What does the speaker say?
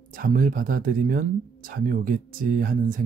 잠을 받아들이면 잠이 오겠지 하는